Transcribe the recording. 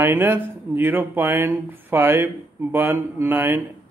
-0.519।